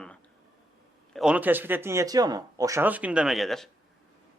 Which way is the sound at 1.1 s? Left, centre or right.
Centre.